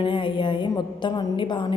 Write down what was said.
అయ్యాయి. మొత్తం అన్నీ బాగానే.